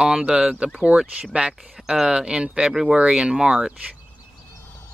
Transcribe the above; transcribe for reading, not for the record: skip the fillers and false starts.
On the porch back in February and March.